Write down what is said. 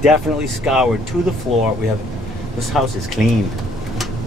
Definitely scoured to the floor. This house is clean.